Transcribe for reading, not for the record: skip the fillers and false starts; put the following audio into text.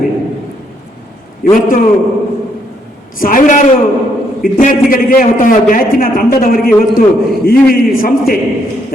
ಇವತ್ತು ಸಾವಿರಾರು ವಿದ್ಯಾರ್ಥಿಗಳಿಗೆ ಅಥವಾ ಬ್ಯಾಚಿನ ತಂಡದವರಿಗೆ ಇವತ್ತು ಈ ಸಂಸ್ಥೆ.